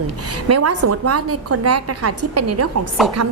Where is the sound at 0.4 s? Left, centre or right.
Right.